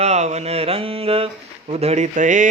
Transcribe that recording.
रावण रंग उधळीत.